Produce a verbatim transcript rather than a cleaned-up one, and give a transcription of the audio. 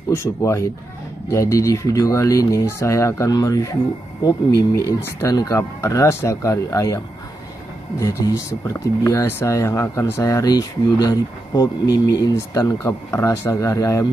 Usup Wahid. Jadi di video kali ini saya akan mereview Pop Mie Instant Cup rasa kari ayam. Jadi seperti biasa yang akan saya review dari Pop Mie Instant Cup rasa kari ayam.